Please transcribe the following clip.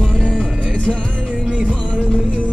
Bana yeter mi varlığı?